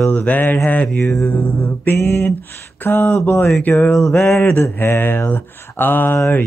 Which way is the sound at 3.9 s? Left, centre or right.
Centre.